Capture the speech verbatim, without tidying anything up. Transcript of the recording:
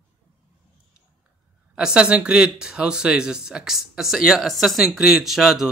Assassin's Creed, how say this? Ax- yeah, Assassin's Creed Shadows.